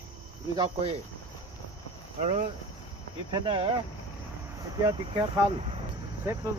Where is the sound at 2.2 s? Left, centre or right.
Right.